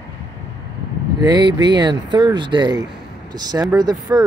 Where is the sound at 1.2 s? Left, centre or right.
Centre.